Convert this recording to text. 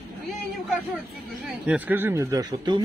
Я и не ухожу отсюда, Жень. Нет, скажи мне, Даш, вот ты